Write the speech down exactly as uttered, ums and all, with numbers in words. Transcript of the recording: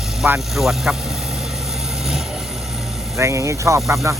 บ้านกรวดครับ แรงอย่างนี้ชอบครับเนาะ